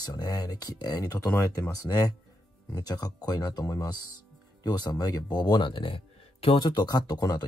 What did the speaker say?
すよね。で、綺麗に整えてますね。めっちゃかっこいいなと思います。りょうさん眉毛ボーボーなんでね。今日ちょっとカットこの後。